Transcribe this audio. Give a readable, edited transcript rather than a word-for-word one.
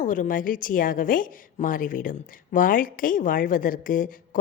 ஒரு மகிழ்ச்சியாகவே மாறிவிடும். வாழ்க்கை வாழ்வதற்கு.